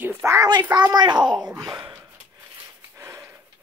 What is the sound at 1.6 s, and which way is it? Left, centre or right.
Speech, right.